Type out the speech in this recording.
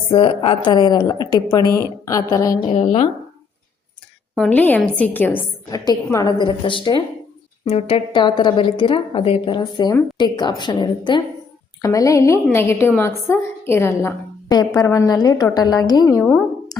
ಆ ಥರ ಇರಲ್ಲ, ಟಿಪ್ಪಣಿ ಆ ಥರ ಏನಿರಲ್ಲ. Only MCQs, tick ಮಾಡೋದಿರುತ್ತಷ್ಟೇ. ನೀವು ಟೆಟ್ ಯಾವ ಥರ ಬರಿತೀರಾ, ಅದೇ ಥರ same tick option ಇರುತ್ತೆ. ಆಮೇಲೆ ಇಲ್ಲಿ ನೆಗೆಟಿವ್ ಮಾರ್ಕ್ಸ್ ಇರಲ್ಲ. ಪೇಪರ್ ಒನ್ನಲ್ಲಿ ಟೋಟಲ್ ಆಗಿ ನೀವು